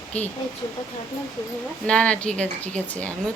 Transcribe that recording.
কি? এই চুলটা খারাপ লাগছে বাবা? না না, ঠিক আছে ঠিক আছে, আমিও।